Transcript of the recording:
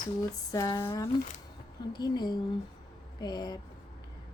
สูตร 3 วันที่ 1 8